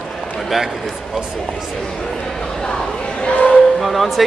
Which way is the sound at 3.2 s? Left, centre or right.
Left.